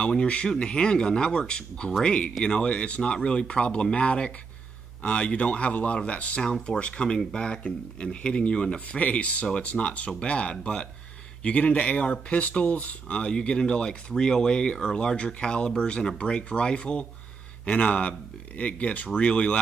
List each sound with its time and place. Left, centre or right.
0.1 s speech: left
11.4 s speech: left